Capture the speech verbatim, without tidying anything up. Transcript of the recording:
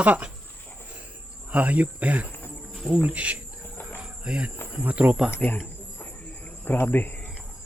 Hayop, ayan. Holy shit. Ayan, mga tropa, ayan. Grabe.